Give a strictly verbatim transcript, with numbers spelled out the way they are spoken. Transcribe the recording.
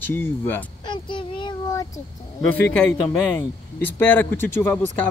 Meu fica aí também. Espera que o titio vai buscar.